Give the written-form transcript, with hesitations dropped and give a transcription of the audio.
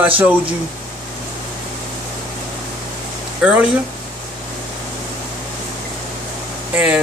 I showed you earlier. And